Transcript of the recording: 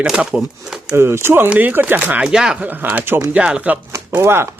นะครับผม ช่วงนี้ก็จะหายากหาชมยากแล้วครับ เพราะว่า